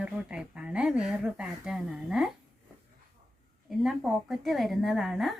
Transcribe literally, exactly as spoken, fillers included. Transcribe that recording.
വേറൊരു ടൈപ്പാണ്, വേറൊരു പാറ്റേൺ ആണ്. എല്ലാം പോക്കറ്റ് വരുന്നതാണ്.